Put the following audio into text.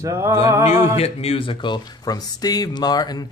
The new hit musical from Steve Martin.